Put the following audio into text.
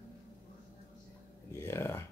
Yeah.